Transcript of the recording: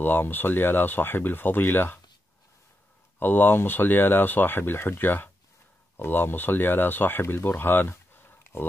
اللهم صل على صاحب الفضيلة. اللهم صل على صاحب الحجة. اللهم صل على صاحب البرهان.